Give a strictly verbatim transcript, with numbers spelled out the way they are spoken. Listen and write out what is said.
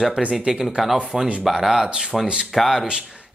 Já apresentei aqui no canal fones baratos, fones caros.